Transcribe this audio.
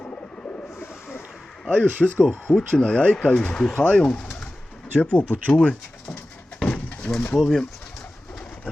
A już wszystko huczy na jajka, już gruchają. Ciepło poczuły. Wam powiem.